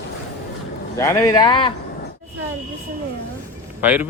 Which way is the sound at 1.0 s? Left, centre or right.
Centre.